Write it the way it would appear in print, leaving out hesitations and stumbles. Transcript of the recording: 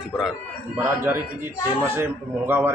बारात? बारात जा रही थी जी ठेमा से मोहगांव।